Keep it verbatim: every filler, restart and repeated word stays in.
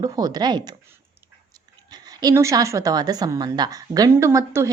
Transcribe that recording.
ಹೋದರೆ ಆಯಿತು. ಇನ್ನು ಶಾಶ್ವತವಾದ ಸಂಬಂಧ, ಗಂಡು ಮತ್ತು.